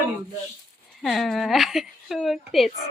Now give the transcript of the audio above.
हा, मग तेच.